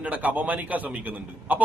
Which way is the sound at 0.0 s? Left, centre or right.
Right.